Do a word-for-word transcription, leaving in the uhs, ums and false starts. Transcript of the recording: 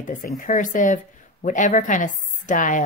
This in cursive, whatever kind of style.